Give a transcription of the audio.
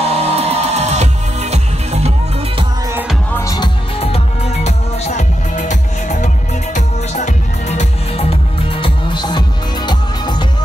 Буду твоей ночью, но не тужно, но не тужно, но не тужно.